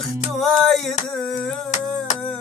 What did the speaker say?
Duaydı.